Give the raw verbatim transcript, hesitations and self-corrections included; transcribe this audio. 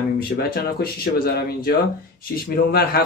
می‌شه. بچه‌ها نگاه کن، شش رو بذارم اینجا، شش می‌ره اونور.